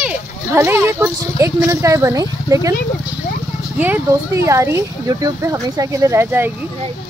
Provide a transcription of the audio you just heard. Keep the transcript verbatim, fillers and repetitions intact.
भले ये कुछ एक मिनट का ही बने, लेकिन ये दोस्ती यारी यूट्यूब पे हमेशा के लिए रह जाएगी।